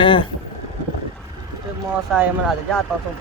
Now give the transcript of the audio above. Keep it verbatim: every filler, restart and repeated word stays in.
คือมอไซค์มันอาจจะยากตอนทรง